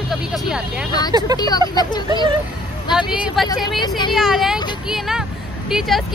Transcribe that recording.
कभी कभी आते हैं। हाँ, छुट्टी हो गई बच्चों की। अभी बच्चे भी इसीलिए आ रहे हैं क्योंकि ना टीचर्स।